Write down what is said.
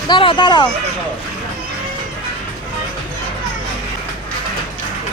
দাঁড়াও দাঁড়াও।